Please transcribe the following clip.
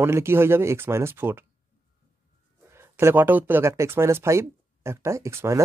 নিলে কী হয়ে যাবে? X minus 4। তাহলে কটা উৎপাদক? একটা এক্স মাইনাস 5, একটা এক্স মাইনাস।